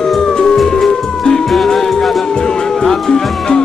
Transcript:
Hey man, I ain't got nothing to do with it, but I believe that fella.